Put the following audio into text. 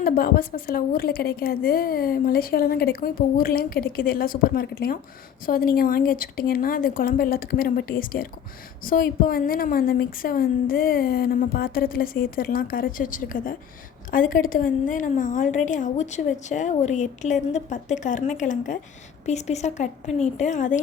அந்த பாபாஸ் மசாலா ஊரில் கிடைக்காது, மலேசியாவில் தான் கிடைக்கும். இப்போ ஊர்லேயும் கிடைக்கிது, எல்லா சூப்பர் மார்க்கெட்லேயும். ஸோ அதை நீங்கள் வாங்கி வச்சுக்கிட்டிங்கன்னா அது குழம்பு எல்லாத்துக்குமே ரொம்ப டேஸ்டியாக இருக்கும். ஸோ இப்போ வந்து நம்ம அந்த மிக்ஸை வந்து நம்ம பாத்திரத்தில் சேர்த்துடலாம், கரைச்சி வச்சுருக்கதை. அதுக்கடுத்து வந்து நம்ம ஆல்ரெடி அவிச்சு வச்ச ஒரு 8லேருந்து 10 கருணக்கிழங்க பீஸ் பீஸாக கட் பண்ணிவிட்டு அதையும்.